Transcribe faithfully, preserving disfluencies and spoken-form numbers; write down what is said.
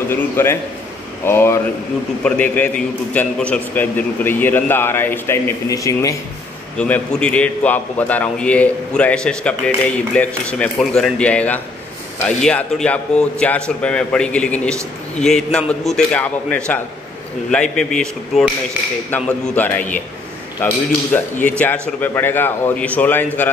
ज़रूर करें और यूट्यूब पर देख रहे हैं तो यूट्यूब चैनल को सब्सक्राइब जरूर करें। ये रंदा आ रहा है इस टाइम में फिनिशिंग में, जो मैं पूरी रेट को आपको बता रहा हूँ। ये पूरा एस एस का प्लेट है, ये ब्लैक शीशे में फुल गारंटी आएगा। ये हथौड़ी आपको चार सौ रुपये में पड़ेगी, लेकिन इस ये इतना मजबूत है कि आप अपने साथ लाइफ में भी इसको तोड़ नहीं सकते, इतना मजबूत आ रहा है ये। तो वीडियो ये चार सौ रुपये पड़ेगा और ये सोलह इंच का।